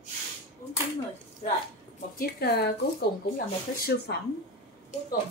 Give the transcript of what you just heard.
490. Rồi, một chiếc cuối cùng cũng là một cái siêu phẩm cuối cùng.